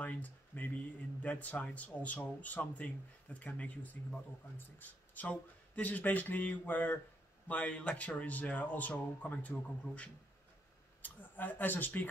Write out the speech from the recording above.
Maybe in that science also something that can make you think about all kinds of things. So this is basically where my lecture is also coming to a conclusion. As a speaker.